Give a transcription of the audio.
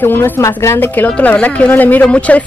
Que uno es más grande que el otro. La verdad que yo no le miro mucha.